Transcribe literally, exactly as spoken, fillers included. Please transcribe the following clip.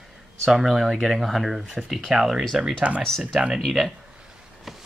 So I'm really only getting a hundred fifty calories every time I sit down and eat it.